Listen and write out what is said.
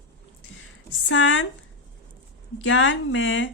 Sen gelme.